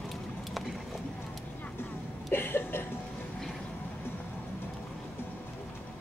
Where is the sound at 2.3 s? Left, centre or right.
Left.